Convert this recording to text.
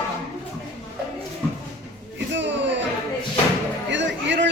ಇದು ಈರುಳ್ಳಿ.